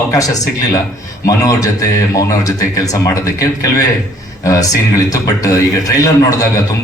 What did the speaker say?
ಅವಕಾಶ ಸಿಗ್ಲಿಲ್ಲ ಮನು ಅವ್ರ ಜೊತೆ, ಮೌನ ಅವ್ರ ಜೊತೆ ಕೆಲಸ ಮಾಡೋದಕ್ಕೆ. ಕೆಲವೇ ಸೀನ್ಗಳಿತ್ತು. ಬಟ್ ಈಗ ಟ್ರೈಲರ್ ನೋಡಿದಾಗ ತುಂಬ.